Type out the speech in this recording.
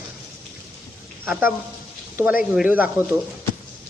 आता तुम्हाला एक व्हिडिओ दाखवतो.